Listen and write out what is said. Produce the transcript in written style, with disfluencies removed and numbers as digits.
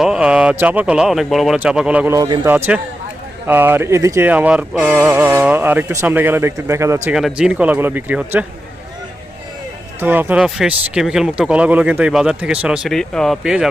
চাপা কলা, অনেক বড় বড় চাপা কলাগুলো কিন্তু আছে। আর এদিকে আমার আর একটু সামনে গেলে দেখা যাচ্ছে এখানে জিন কলাগুলো বিক্রি হচ্ছে। তো আপনারা ফ্রেশ কেমিক্যাল মুক্ত কলাগুলো কিন্তু এই বাজার থেকে সরাসরি পেয়ে যাবেন।